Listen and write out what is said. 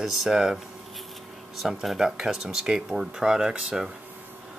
Is something about custom skateboard products, so.